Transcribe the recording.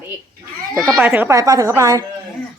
เถอะเข้าไปเถอะเข้าไปป้าเถอะเข้าไป